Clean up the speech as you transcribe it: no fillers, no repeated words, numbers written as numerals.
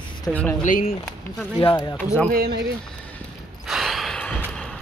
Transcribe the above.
You wanna lean or something? Yeah, A wall here maybe?